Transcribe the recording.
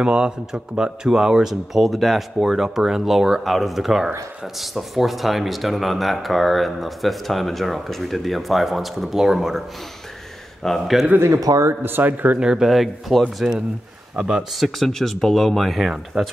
Off and took about 2 hours and pulled the dashboard upper and lower out of the car. That's the fourth time he's done it on that car and the fifth time in general, because we did the M5 once for the blower motor. Got everything apart. The side curtain airbag plugs in about 6 inches below my hand. That's